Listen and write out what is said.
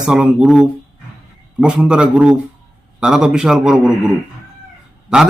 Alam group, Bashundhara group, তারা তো বিশাল বড় বড় গ্রুপ। তাদের।